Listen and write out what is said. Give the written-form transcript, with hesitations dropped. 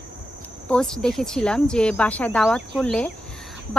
Post দেখেছিলাম যে বাসায় দাওয়াত করলে।